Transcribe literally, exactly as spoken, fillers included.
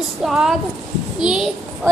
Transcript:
साग ये।